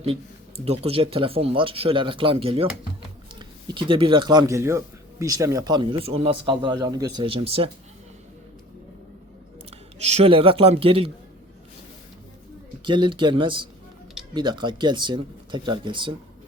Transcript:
9C telefon var. Şöyle reklam geliyor. İkide bir reklam geliyor. Bir işlem yapamıyoruz. Onu nasıl kaldıracağını göstereceğim size. Şöyle reklam gelir gelir gelmez, bir dakika gelsin. Tekrar gelsin.